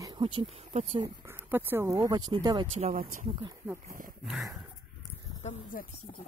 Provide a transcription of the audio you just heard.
Очень поцеловочный. Давай целоваться. Ну-ка, на. Там запись идет.